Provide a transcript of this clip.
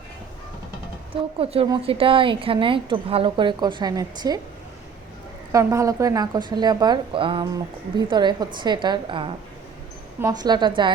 তো কচুরমুখিটা এখানে একটু ভালো করে কষায় নিচ্ছি, কারণ ভালো করে না কষালে আবার ভিতরে হচ্ছে এটার মশলাটা যায়।